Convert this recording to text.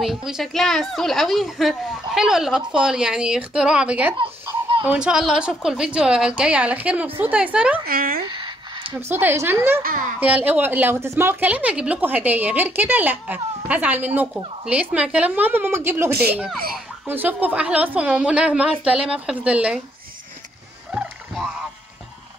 وشكلها عسول قوي. حلوة للأطفال يعني، اختراع بجد. وان شاء الله اشوفكم الفيديو الجاي على خير. مبسوطة يا ساره؟ مبسوطة يا جنة؟ يا اوعوا لو تسمعوا الكلام هجيب لكم هدايا، غير كده لا هزعل منكم. اللي يسمع كلام ماما، ماما تجيب له هديه. ونشوفكم في أحلى وصفه مع منى. مع السلامة، في حفظ الله.